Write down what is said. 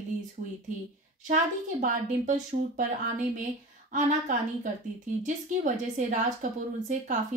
Release हुई थी। शादी के बाद डिम्पल शूट पर आने में आनाकानी करती थी, जिसकी वजह से राज कपूर उनसे काफी।